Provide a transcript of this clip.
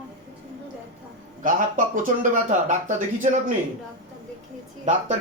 প্রচণ্ড ব্যথা। গা হাত পা প্রচন্ড ব্যথা। ডাক্তার দেখিয়েছেন আপনি? ডাক্তার দেখিয়েছি। ডাক্তার।